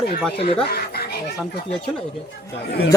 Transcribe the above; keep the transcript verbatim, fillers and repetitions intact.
এই বাচ্চা মেয়েটা আহ, স্নান করতে যাচ্ছিল একে।